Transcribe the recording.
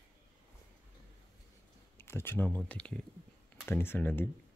தட்சிணாமூர்த்திக்கு தனி சன்னதி.